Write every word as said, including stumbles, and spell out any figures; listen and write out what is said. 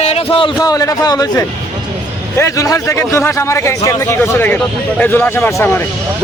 এটা foul, foul, এটা foul হয়েছে। এই জুলহাস দেখেন, জুলহাস আমারে কেমনে কি করছে দেখেন। এই জুলহাসে মারছে আমারে।